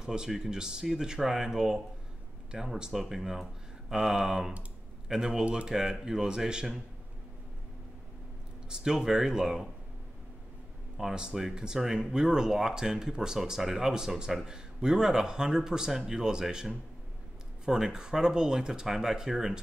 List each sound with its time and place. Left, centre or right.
0.0 s speech: centre
5.4 s speech: right
5.7 s speech: centre
8.6 s speech: centre
11.0 s speech: centre